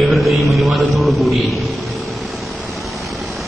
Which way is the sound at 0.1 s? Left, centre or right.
Centre.